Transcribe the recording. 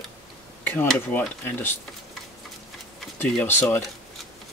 Kind of right, and just do the other side.